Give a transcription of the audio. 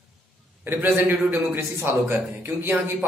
Representative democracy follow करते हैं, क्योंकि यहाँ की।